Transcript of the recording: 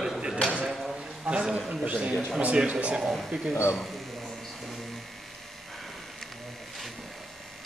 It doesn't. I don't understand Let me see it. at all because.